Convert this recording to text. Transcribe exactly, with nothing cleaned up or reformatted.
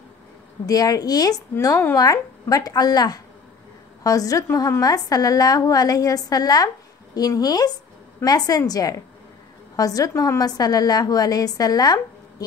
There is no one but Allah. Hazrat Muhammad sallallahu alaihi wasallam is his messenger. Hazrat Muhammad sallallahu alaihi wasallam.